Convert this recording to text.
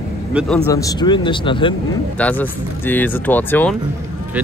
Mit unseren Stühlen nicht nach hinten. Das ist die Situation.